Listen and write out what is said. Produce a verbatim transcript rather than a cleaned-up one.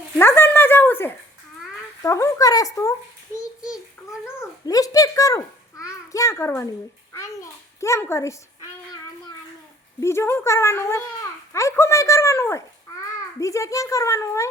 લગનમાં જવું છે તો શું કરેશ તું? લિપસ્ટિક કરું. ક્યાં કરવાની હોય? કેમ કરીશ? બીજું શું કરવાનું હોય? આખુંમાંય કરવાનું હોય? બીજે ક્યાં કરવાનું હોય?